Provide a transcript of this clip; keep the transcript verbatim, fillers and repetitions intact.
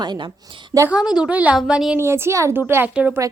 হয় না। দেখো, আমি দুটোই লাভ বানিয়ে নিয়েছি আর দুটো একটার উপর।